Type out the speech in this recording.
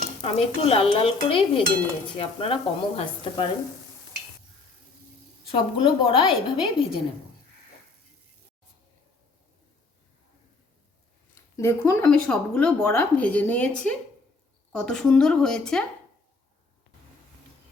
আমি একটু লাল লাল করেই ভেজে নিয়েছি, আপনারা কমও ভাজতে পারেন। সবগুলো বড়া এভাবেই ভেজে নেব। দেখুন, আমি সবগুলো বড়া ভেজে নিয়েছি, কত সুন্দর হয়েছে।